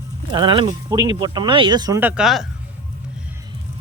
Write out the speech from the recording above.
அதனால் நம்ம பிடுங்கி போட்டோம்னா இது சுண்டக்காய்.